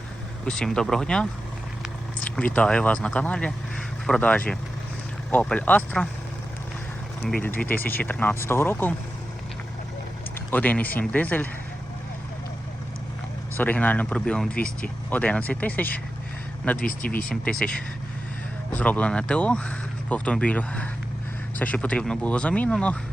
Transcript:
Усім доброго дня! Вітаю вас на каналі. В продажі Opel Astra. Автомобіль 2013 року. 1,7 дизель з оригінальним пробігом 211 тисяч, на 208 тисяч зроблене ТО. По автомобілю все, що потрібно було, замінено.